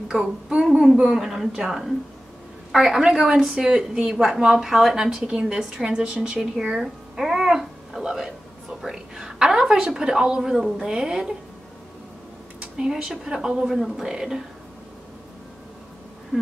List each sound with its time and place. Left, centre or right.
0.1 s a woman's voice: centre
12.7 s a woman's voice: centre